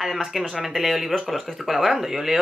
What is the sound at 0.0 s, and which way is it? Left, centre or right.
Speech, centre.